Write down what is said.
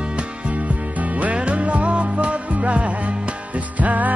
Went along for the ride. This time.